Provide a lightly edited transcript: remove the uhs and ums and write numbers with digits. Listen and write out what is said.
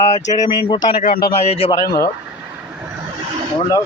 ചെറിയ മീൻ കൂട്ടാനൊക്കെ ഉണ്ടെന്നാണ് ചേച്ചി പറയുന്നത്. അതുകൊണ്ട്.